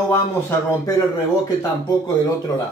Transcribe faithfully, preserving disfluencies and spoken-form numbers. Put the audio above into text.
No vamos a romper el revoque tampoco del otro lado.